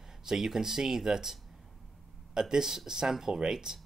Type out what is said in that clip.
So you can see that at this sample rate,